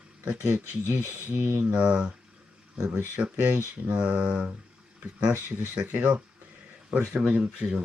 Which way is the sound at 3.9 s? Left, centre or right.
Right.